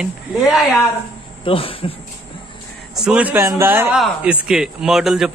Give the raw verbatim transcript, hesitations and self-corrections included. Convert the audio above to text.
ले आ यार। तो शूज पहन रहा है इसके मॉडल जो।